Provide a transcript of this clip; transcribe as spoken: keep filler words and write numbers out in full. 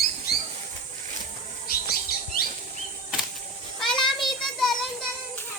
पहिला आम्ही इथं दलन दलन.